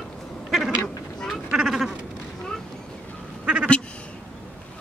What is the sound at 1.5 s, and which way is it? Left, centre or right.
Sheep, centre.